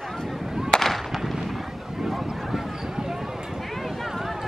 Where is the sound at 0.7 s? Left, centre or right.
Centre.